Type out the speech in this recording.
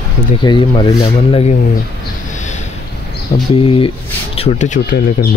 ये देखिए, ये हमारे लेमन लगे हुए हैं, अभी छोटे छोटे लेकिन।